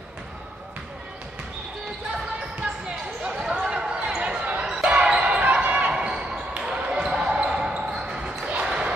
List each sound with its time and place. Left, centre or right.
3.4 s basketball bounce: centre; by 5.9 s right
5.9 s basketball bounce: centre